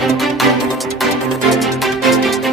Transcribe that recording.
(no speech)